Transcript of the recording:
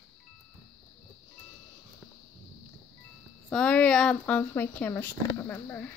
Sorry, I'm off my camera stick, remember.